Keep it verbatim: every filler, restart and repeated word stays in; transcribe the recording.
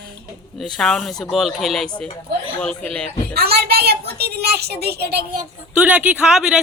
শাওন হয়েছে বল খেলাইছে, বল খেলে। আমার ব্যাগে প্রতিদিন একশো দুইশো টাকা। তুই নাকি খাওয়াবি?